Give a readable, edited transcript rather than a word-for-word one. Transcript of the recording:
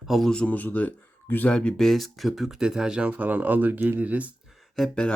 Havuzumuzu da güzel bir bez, köpük, deterjan falan alır geliriz. Hep beraber.